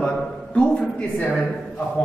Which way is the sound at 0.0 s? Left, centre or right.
Centre.